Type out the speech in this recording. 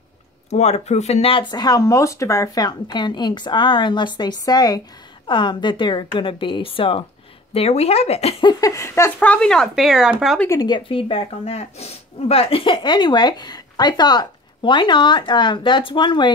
waterproof, and that's how most of our fountain pen inks are, unless they say that they're going to be. So there we have it. That's probably not fair. I'm probably going to get feedback on that. But anyway, I thought, why not? That's one way.